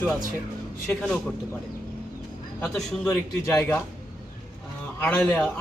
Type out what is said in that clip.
আছে, সেখানেও করতে পারে। এত সুন্দর একটি জায়গা, আড়ালে।